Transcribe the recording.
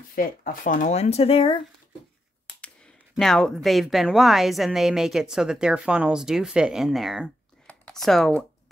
Fit a funnel into there. Now, they've been wise and they make it so that their funnels do fit in there. So